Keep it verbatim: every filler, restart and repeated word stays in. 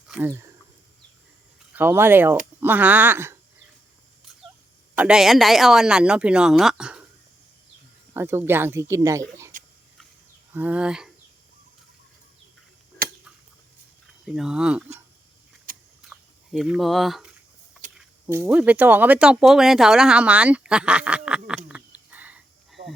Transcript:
เออ เขามาแล้วมาหา เอาใดอันใดเอาอันนั้นเนาะพี่น้องเนาะ เอาทุกอย่างที่กินได้ เฮ้ย พี่น้อง เห็นบ่ โอ้ยไปตองเอาไปตองโป๊กไปในเถาแล้วหาหมัน